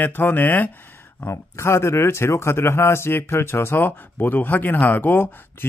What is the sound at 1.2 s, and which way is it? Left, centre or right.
Speech, left.